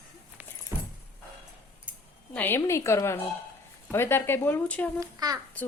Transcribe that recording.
ના, એમ નહીં કરવાનું. હવે તાર કઈ બોલવું છે આમાં? હા. શું?